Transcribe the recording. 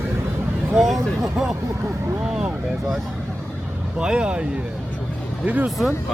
Wow. Bayağı iyi. Çok iyi. Ne diyorsun?